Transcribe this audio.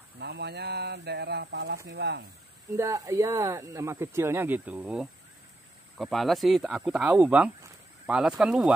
Namanya daerah Palas nih, Bang. Enggak, ya nama kecilnya gitu. Kepala sih aku tahu, Bang. Palas kan luas.